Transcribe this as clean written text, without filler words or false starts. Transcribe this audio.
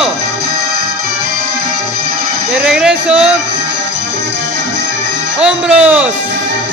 De regreso. Hombros.